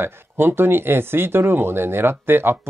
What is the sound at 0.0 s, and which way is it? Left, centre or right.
Speech, right.